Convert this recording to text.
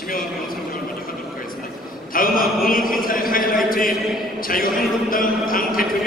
지명한 상정을 먼저 하도록 하겠습니다. 다음은 오늘 행사의 하이라이트인 자유한국당 당대표.